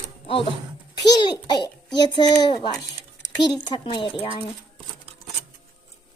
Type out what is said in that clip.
Oldu. Pil yatağı var. Pil takma yeri yani.